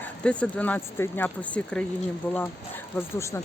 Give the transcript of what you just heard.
Десь о 12 дня по всій країні була воздушна.